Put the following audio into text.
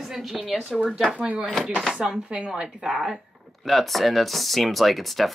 Is ingenious, so we're definitely going to do something like that. That seems like it's definitely.